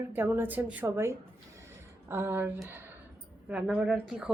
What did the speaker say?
কেমন আছেন সবাই? আর রান্নাবাড়ার কি খবর?